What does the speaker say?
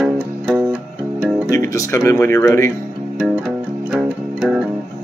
You can just come in when you're ready.